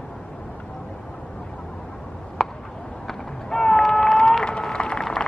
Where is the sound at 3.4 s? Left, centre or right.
Centre.